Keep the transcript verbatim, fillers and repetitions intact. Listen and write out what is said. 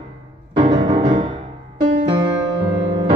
(no speech)